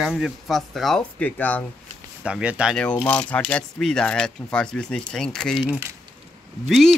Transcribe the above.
Wären wir fast draufgegangen. Dann wird deine Oma uns halt jetzt wieder retten, falls wir es nicht hinkriegen. Wie?